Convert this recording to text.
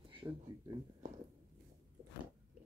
Should be good.